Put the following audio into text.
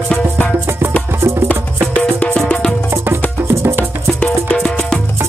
(no speech)